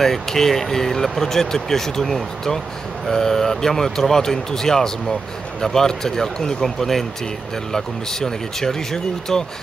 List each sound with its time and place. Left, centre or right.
0.0 s speech: centre